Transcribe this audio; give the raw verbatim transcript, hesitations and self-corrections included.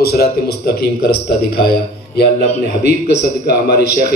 सिरात मुस्तकीम का रास्ता दिखाया। या अल्लाह अपने हबीब का सदका हमारे शेख।